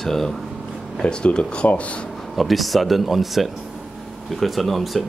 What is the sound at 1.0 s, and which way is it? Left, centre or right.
Speech, centre.